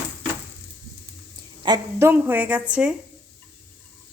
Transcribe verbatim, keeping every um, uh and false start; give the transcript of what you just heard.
একদম হয়ে গেছে।